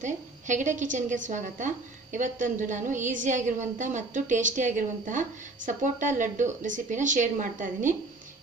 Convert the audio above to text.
ಹೆಗಡೆ ಕಿಚನ್ಗೆ ಸ್ವಾಗತ. ಇವತ್ತೊಂದು ನಾನು ಈಸಿಯಾಗಿರುವಂಥ ಮತ್ತು ಟೇಸ್ಟಿಯಾಗಿರುವಂತಹ ಸಪೋಟ ಲಡ್ಡು ರೆಸಿಪಿನ ಶೇರ್ ಮಾಡ್ತಾ ಇದ್ದೀನಿ.